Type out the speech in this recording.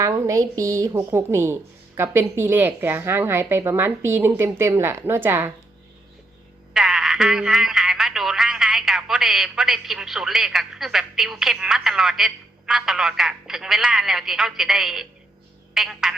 งในปี 66 นี่ก็เป็นปีแรกจ้ะห่างหายไปประมาณปีหนึ่งเต็มๆละเนาะจ้ะ จ้ะห่างหายมาโดนห่างหายกับบ่ได้ทิมสูตรเลขก็คือแบบติวเข้มมาตลอดเด็ดมาตลอดกะถึงเวลาแล้วที่เขาสิได้ แบ่งปัน